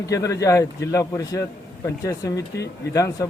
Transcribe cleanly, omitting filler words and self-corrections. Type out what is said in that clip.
केंद्र जे आहेत, जिल्हा परिषद, पंचायत समिती, विधानसभा.